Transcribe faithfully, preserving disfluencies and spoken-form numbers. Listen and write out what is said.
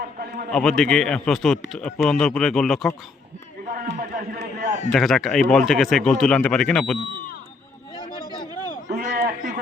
অপরদিকে প্রস্তুত পুরন্দরপুরের গোলরক্ষক। দেখা যাক এই বল থেকে সে গোল তুলে আনতে পারে কিনা।